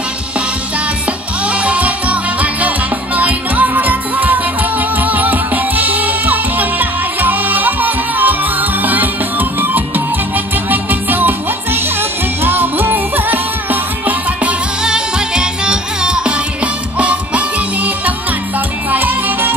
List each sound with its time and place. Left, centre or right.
1.5 s music: right
14.8 s music: centre; by 19.5 s right